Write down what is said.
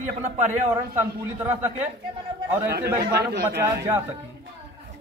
अपना पर्यावरण संतुलित रह सके और ऐसे बेजुबानों को बचाया जा सके।